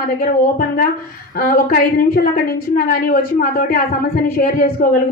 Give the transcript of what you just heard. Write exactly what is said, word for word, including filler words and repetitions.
మా దగ్గర ఓపెన్గా ఒక ఐదు నిమిషాలు అక్కడ నించున్నా కానీ వచ్చి మాతోటి ఆ సమస్యని షేర్ చేసుకోగలుగుతారు.